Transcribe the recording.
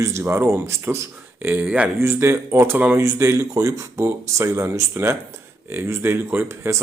Civarı olmuştur. Yani ortalama %50 koyup bu sayıların üstüne %50 koyup.